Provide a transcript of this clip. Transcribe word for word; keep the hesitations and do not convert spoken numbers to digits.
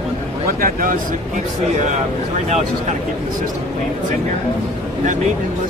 What that does is it keeps the, uh, right now it's just kind of keeping the system clean that's in here. That maintenance list.